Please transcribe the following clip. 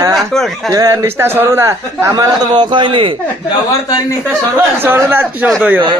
यो निस्ता सरुला, आम्हाला तो बोखोय नी. डवर तरी निस्ता सरुला. सरुलाच शोधो यो.